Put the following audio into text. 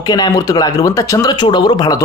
ಮುಖ್ಯ ನ್ಯಾಯಮೂರ್ತಿಗಳಾಗಿರುವಂತಹ ಚಂದ್ರಚೂಡ್ ಅವರು ಬಹಳ.